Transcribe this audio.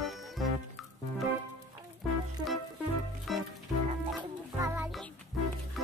Buka lagi.